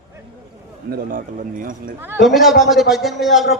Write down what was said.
అందులో లోకల్లో నువ్వేం అవసరం లేదు. తొమ్మిదో బహుమతి 18,000.